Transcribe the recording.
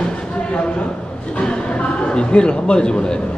이 회를 한 번에 집어넣어야 돼.